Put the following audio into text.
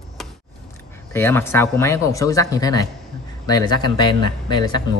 Thì ở mặt sau của máy có một số jack như thế này. Đây là jack anten nè, đây là jack nguồn.